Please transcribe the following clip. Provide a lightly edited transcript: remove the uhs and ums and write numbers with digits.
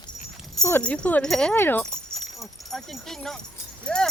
พูดนี่พูดเฮ้ยเนาะ เอาจริงๆเนาะเย้